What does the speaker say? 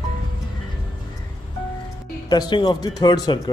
Testing of the third circuit.